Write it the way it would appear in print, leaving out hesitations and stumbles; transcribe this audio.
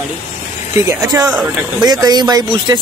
ठीक है। अच्छा भैया, कई भाई पूछते हैं।